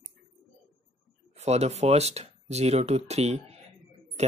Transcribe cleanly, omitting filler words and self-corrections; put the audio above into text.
For the first 0 to 3,